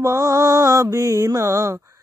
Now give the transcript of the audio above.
ভাবি না।